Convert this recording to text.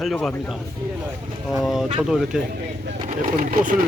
하려고 합니다. 저도 이렇게 예쁜 꽃을.